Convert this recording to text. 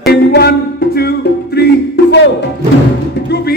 1 2 3 4.